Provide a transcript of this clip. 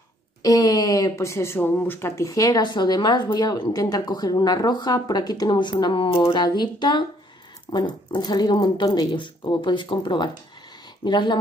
Pues eso, un buscatijeras o demás. Voy a intentar coger una roja. Por aquí tenemos una moradita. Bueno, me han salido un montón de ellos, como podéis comprobar. Mirad la